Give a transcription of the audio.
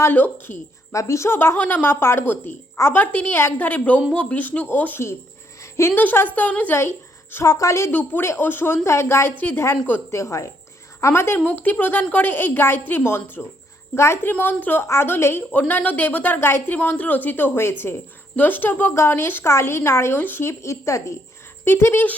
লক্ষ্মী বা বৃষবাহনা মা পার্বতী। আবার তিনি একধারে ব্রহ্ম, বিষ্ণু ও শিব। হিন্দু শাস্ত্র অনুযায়ী সকালে, দুপুরে ও সন্ধ্যায় গায়ত্রী ধ্যান করতে হয়। আমাদের মুক্তি প্রদান করে এই গায়ত্রী মন্ত্র। গায়ত্রী মন্ত্র আদলেই অন্যান্য দেবতার গায়ত্রী মন্ত্র রচিত হয়েছে। দ্রষ্টব্য গণেশ, কালী, নারায়ণ, শিব ইত্যাদি। পৃথিবীর।